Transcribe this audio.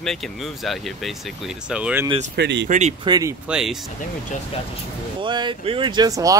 Making moves out here basically. So we're in this pretty, pretty, pretty place. I think we just got to Shibuya. What? We were just walking.